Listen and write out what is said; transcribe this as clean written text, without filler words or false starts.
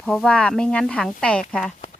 เพราะว่าไม่งั้นถังแตกค่ะ